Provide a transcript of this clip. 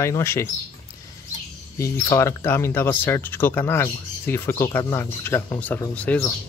E não achei. E falaram que também dava certo de colocar na água. Esse aqui foi colocado na água. Vou tirar pra mostrar pra vocês, ó.